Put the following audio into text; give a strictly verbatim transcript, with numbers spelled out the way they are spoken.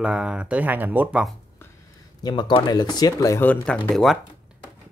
Là tới hai nghìn mốt vòng. Nhưng mà con này lực siết lại hơn thằng DeWalt.